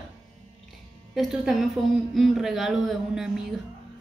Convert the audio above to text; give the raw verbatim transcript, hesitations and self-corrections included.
Esto también fue un, un regalo de una amiga.